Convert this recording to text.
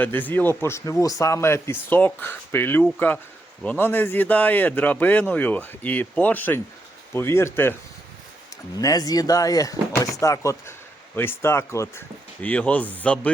Де з'їло поршневу саме пісок, пилюка, воно не з'їдає драбиною і поршень, повірте, не з'їдає ось так от його забили.